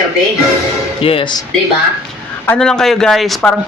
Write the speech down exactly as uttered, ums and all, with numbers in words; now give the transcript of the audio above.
Yes. Di ba? Ano lang kayo guys, parang.